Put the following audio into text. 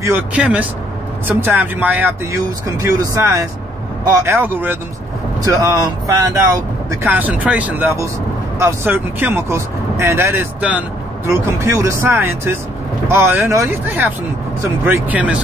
You're a chemist, sometimes you might have to use computer science or algorithms to find out the concentration levels of certain chemicals, and that is done through computer scientists. Or, you know, they have some great chemists.